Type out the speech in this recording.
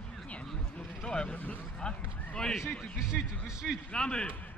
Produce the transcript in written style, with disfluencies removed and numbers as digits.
Дышите, дышите, дышите. Gramy!